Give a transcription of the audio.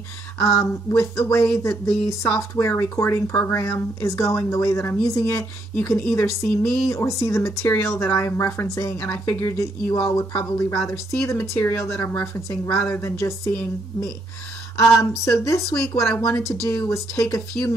With the way that the software recording program is going, the way that I'm using it, you can either see me or see the material that I am referencing, and I figured that you all would probably rather see the material that I'm referencing rather than just seeing me. So this week what I wanted to do was take a few